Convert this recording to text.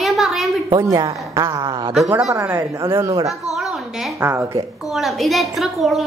ഞാൻ പറയാൻ വിട്ടു. ഓ, ഞാൻ അതും കൂടെ പറയണമായിരുന്നു. ഒന്നും കൂടെ. കോളം ഉണ്ട്. ആ, ഓക്കെ. കോളം, ഇത് എത്ര കോളം?